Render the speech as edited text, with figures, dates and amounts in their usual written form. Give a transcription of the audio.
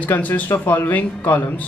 It consists of following columns.